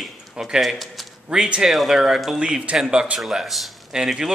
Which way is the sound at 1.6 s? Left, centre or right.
Centre.